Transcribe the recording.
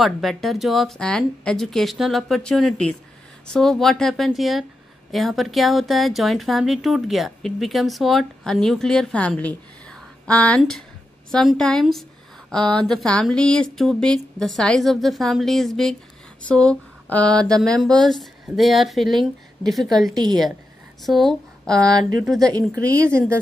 Better jobs and educational opportunities. So what happens here? यहाँ पर क्या होता है? Joint family टूट गया. It becomes what? A nuclear family. And sometimes the family is too big, the size of the family is big, so the members, they are feeling difficulty here. So due to the increase in the